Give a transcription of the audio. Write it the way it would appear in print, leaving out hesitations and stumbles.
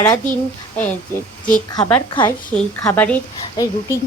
সারাদিন যে খাবার খায় সেই খাবারের রুটিন।